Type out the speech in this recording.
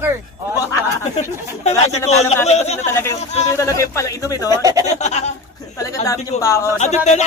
Guys, alam na alam natin kung sino talaga yung palainumin, no? Talaga dami niyang baon. Ate, pero.